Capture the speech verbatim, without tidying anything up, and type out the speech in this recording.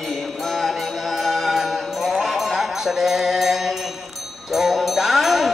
มาในงานของนักแสดง จงดัง